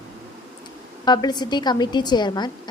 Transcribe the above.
Publicity committee chairman.